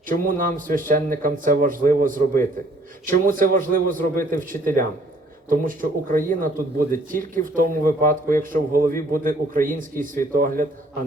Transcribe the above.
Чому нам, священникам, це важливо зробити? Чому це важливо зробити вчителям? Тому що Україна тут буде тільки в тому випадку, якщо в голові буде український світогляд, а